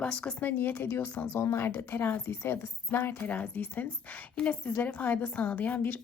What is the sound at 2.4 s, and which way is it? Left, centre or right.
A woman's voice, left.